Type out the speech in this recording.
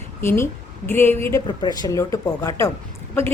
ഇനി ഗ്രേവിയുടെ പ്രിപ്പറേഷനിലോട്ട് പോകാം കേട്ടോ. അപ്പോൾ.